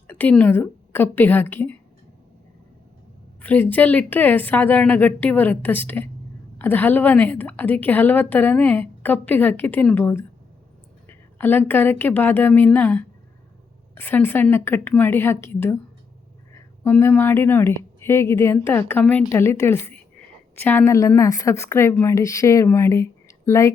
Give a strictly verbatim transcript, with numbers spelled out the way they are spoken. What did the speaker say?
ತಿನ್ನೋದು ಕಪ್ಪಿಗೆ ಹಾಕಿ. ಫ್ರಿಜ್ಜಲ್ಲಿಟ್ಟರೆ ಸಾಧಾರಣ ಗಟ್ಟಿ ಬರುತ್ತಷ್ಟೆ, ಅದು ಹಲ್ವನೇ ಅದು. ಅದಕ್ಕೆ ಹಲ್ವ ಥರನೇ ಕಪ್ಪಿಗೆ ಹಾಕಿ ತಿನ್ಬೋದು. ಅಲಂಕಾರಕ್ಕೆ ಬಾದಾಮಿನ ಸಣ್ಣ ಸಣ್ಣ ಕಟ್ ಮಾಡಿ ಹಾಕಿದ್ದು. ಒಮ್ಮೆ ಮಾಡಿ ನೋಡಿ ಹೇಗಿದೆ ಅಂತ ಕಮೆಂಟಲ್ಲಿ ತಿಳಿಸಿ. ಚಾನಲನ್ನು ಸಬ್ಸ್ಕ್ರೈಬ್ ಮಾಡಿ, ಶೇರ್ ಮಾಡಿ, ಲೈಕ್.